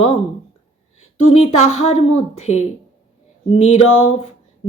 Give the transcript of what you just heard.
এবং তুমি তাহার মধ্যে নীরব।